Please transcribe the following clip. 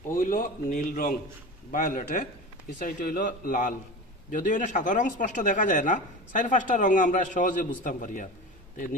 হইল নীল রং ভায়োলেটে, এই সাইড হইল লাল। যদিও এটা সাদা রং স্পষ্ট দেখা যায় না, চার পাঁচটা রং আমরা সহজে বুঝতাম পারি। আর।